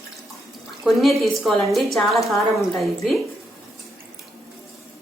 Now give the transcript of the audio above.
కొన్ని తీసుకోవాలండి, చాలా కారం ఉంటాయి ఇవి.